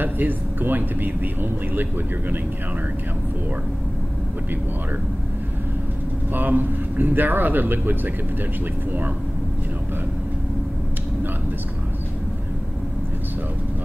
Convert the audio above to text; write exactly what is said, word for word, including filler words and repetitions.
That is going to be the only liquid you're going to encounter in Chem four, would be water. Um, there are other liquids that could potentially form, you know, but not in this class. And so.